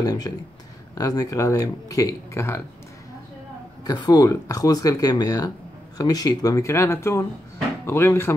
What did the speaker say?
שלי. אז נקרא להם K, קהל. כפול אחוז חלקי 100, חמישית. במקרה הנתון אומרים לי.